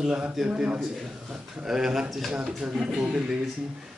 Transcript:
Hat ja vorgelesen.